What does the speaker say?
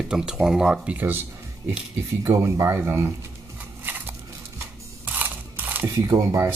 Them to unlock, because if you go and buy them, if you go and buy a